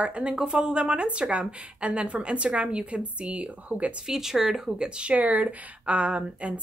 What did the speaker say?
And then go follow them on Instagram. And then from Instagram, you can see who gets featured, who gets shared, and